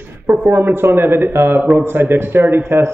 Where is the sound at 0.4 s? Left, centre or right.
Right.